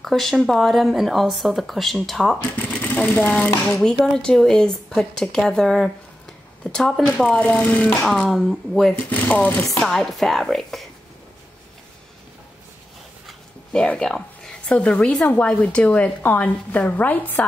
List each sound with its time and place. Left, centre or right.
0.0 s speech: centre
2.7 s speech: centre
3.7 s speech: centre
7.3 s speech: centre
8.0 s speech: centre
9.1 s speech: centre
9.7 s speech: centre
13.7 s speech: centre